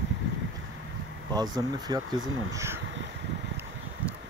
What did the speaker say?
Bazılarında fiyat yazılmamış.